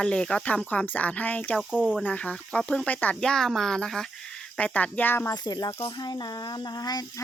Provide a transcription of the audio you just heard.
เลก็ทำความสะอาดให้เจ้าโก้นะคะ ก็เพิ่งไปตัดหญ้ามานะคะ ไปตัดหญ้ามาเสร็จแล้วก็ให้น้ำนะคะให้